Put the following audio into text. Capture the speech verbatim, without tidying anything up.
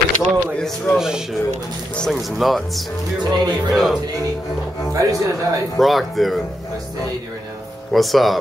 It's rolling, it's rolling. Shit. This thing's nuts. We're rolling. ten eighty right now, ten eighty. Battery's gonna die. Brock, dude. It's ten eighty right now. What's up?